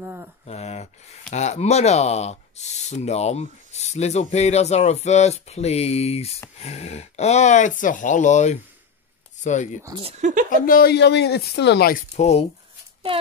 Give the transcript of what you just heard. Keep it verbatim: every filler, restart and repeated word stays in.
That. Uh, uh, Munna, Snom, Slizzlepede as our reverse, please. Ah, it's a hollow. So, I know, I mean, it's still a nice pull. Yeah.